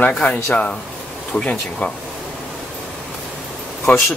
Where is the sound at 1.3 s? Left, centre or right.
Left.